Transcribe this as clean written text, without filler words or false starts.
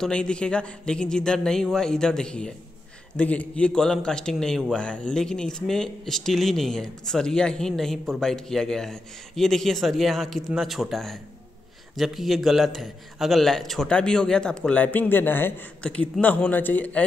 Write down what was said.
तो नहीं दिखेगा, लेकिन जिधर नहीं हुआ इधर देखिए, देखिए ये कॉलम कास्टिंग नहीं हुआ है, लेकिन इसमें स्टील ही नहीं है, सरिया ही नहीं प्रोवाइड किया गया है। ये देखिए सरिया यहाँ कितना छोटा है, जबकि ये गलत है। अगर छोटा भी हो गया तो आपको लैपिंग देना है तो कितना होना चाहिए।